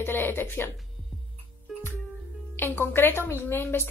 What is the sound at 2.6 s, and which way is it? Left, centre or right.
A woman's voice, left.